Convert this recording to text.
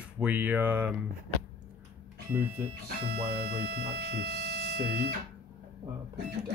We moved it somewhere where you can actually see. Put it